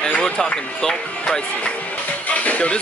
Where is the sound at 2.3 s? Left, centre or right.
Left.